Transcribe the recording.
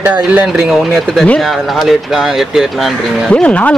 இல்லைன்றீங்க, 1 எடுத்து தரீங்க, 4 எட்டலாம் 8 எட்டலான்றீங்க. ஏங்க 4.